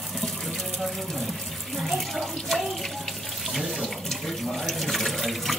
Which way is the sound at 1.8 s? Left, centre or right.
Centre.